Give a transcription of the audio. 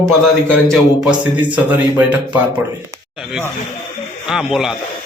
पदाधिकाऱ्यांच्या उपस्थितीत सदर ही बैठक पार पडली. हां, बोला आता.